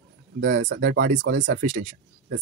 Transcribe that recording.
That part is called as surface tension. The